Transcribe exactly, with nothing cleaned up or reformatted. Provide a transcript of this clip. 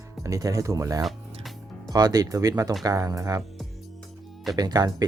อันนี้ test ให้ถูกหมดแล้ว พอดีดสวิตช์มาตรงกลางนะครับ จะเป็นการปิด